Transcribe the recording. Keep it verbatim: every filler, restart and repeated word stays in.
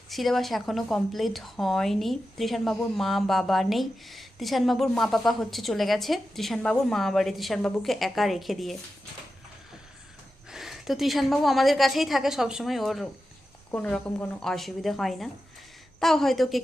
Syllabus এখনও complete হয়নি। ত্রিশানবাবুর মা বাবা নেই, ত্রিশানবাবুর মা বাবা হচ্ছে চলে গেছে ত্রিশানবাবুর মা বাড়ি, ত্রিশানবাবুকে একা রেখে দিয়ে। তো ত্রিশানবাবু আমাদের কাছেই থাকে সবসময়, ওর কোনো রকম কোনো অসুবিধা হয় না। তাও হয়তো কে।